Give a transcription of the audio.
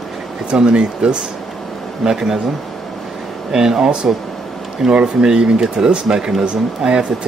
It's underneath this mechanism. And also, in order for me to even get to this mechanism, I have to